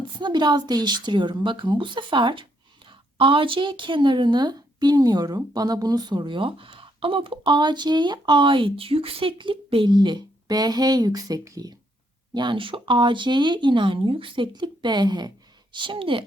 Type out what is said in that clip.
Biraz değiştiriyorum. Bakın bu sefer AC kenarını bilmiyorum. Bana bunu soruyor. Ama bu AC'ye ait yükseklik belli. BH yüksekliği. Yani şu AC'ye inen yükseklik BH. Şimdi